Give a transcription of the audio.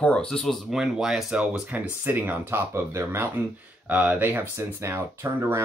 Poros. This was when YSL was kind of sitting on top of their mountain. They have since now turned around.